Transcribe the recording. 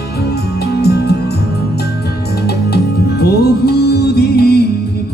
বহুদিন।